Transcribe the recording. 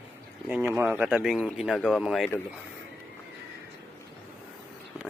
Yan yung mga katabing ginagawa, mga idol, oh.